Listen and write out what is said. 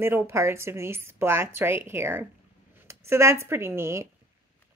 Middle parts of these splats right here. So that's pretty neat.